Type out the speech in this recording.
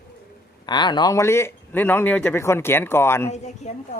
อ้าวน้องมะลิหรือน้องนิวจะเป็นคนเขียนก่อน ใครจะเขียนก่อน